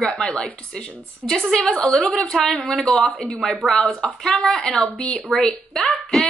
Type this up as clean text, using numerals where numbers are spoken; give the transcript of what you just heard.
Regret my life decisions. Just to save us a little bit of time, I'm gonna go off and do my brows off camera and I'll be right back.